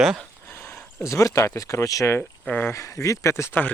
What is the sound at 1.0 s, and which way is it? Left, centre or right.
Speech, left.